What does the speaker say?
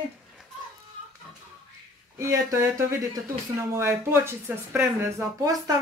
I eto, vidite, tu su nam ove pločice spremne za postavljanje.